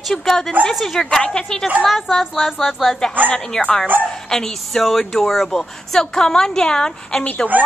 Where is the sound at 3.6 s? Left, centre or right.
Left.